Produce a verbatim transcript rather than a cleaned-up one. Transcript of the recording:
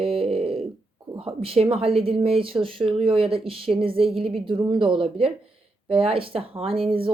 Bir şey mi halledilmeye çalışılıyor ya da iş yerinizle ilgili bir durum da olabilir. Veya işte hanenizde.